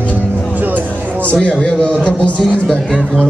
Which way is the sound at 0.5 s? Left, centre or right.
Right.